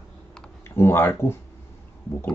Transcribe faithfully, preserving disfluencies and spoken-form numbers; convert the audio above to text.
Um arco, vou colocar.